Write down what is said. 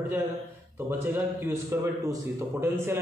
हट जाएगा, तो बचेगा Q square by 2C। तो पोटेंशियल।